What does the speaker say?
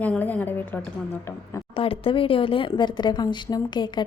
ഞങ്ങൾ ഞങ്ങളുടെ വീട്ടിലോട്ട് വന്നു കേട്ടോ. അപ്പോൾ അടുത്ത വീഡിയോയിൽ ബർത്ത്ഡേ ഫംഗ്ഷനും കേക്ക്.